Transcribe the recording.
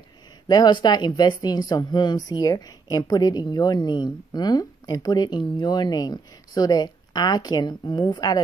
Let her start investing in some homes here and put it in your name. And put it in your name so that I can move out of.